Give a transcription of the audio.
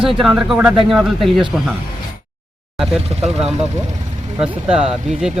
ఇచ్చిన అందరికీ కూడా ధన్యవాదాలు తెలియజేసుకుంటున్నాను. నా పేరు చుక్కల రాంబాబు, ప్రస్తుత బీజేపీ.